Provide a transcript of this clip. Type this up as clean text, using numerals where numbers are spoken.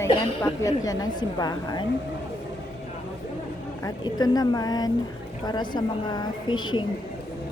Ayan, paakyat yan ng simbahan. At ito naman para sa mga fishing.